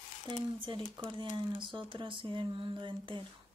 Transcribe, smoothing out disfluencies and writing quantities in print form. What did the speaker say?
Ten misericordia de nosotros y del mundo entero.